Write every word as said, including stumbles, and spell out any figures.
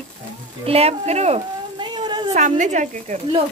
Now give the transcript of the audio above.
Clap करो, नहीं हो रहा। सामने जाके करो। लो।